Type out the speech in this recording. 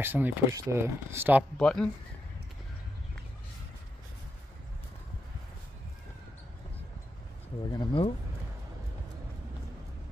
Accidentally pushed the stop button. So we're gonna move.